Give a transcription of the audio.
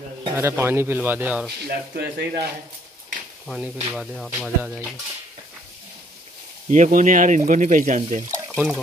अरे पानी पिलवा दे और लग तो ऐसा ही रहा है। पानी पिलवा दे और मजा आ जाएगी। ये कौन है यार, इनको नहीं पहचानते। कौन?